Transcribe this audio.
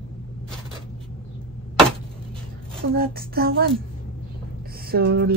So that's that one. So.